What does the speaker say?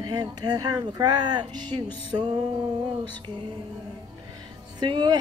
Have time to cry, she was so scared. Threw her